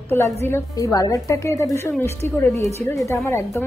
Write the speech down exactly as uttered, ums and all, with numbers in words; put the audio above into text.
লাগছিল। এই বার্গারটাকে এটা ভীষণ মিষ্টি করে দিয়েছিল, যেটা আমার একদম।